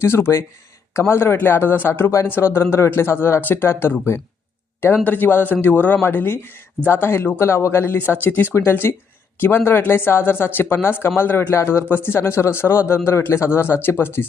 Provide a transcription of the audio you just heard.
रुपये, कमाल दर भेटले 8060 रुपये आणि सर्वात दर भेटले 7873 रुपये. त्यानंतरची बाजार समिती वरोरा माढेली जात आहे. लोकल आवक आलेली 730 क्विंटलची. किमान दर भेटले 6750, कमाल दर भेटले 8035 आणि सर्वात दर भेटले 7735.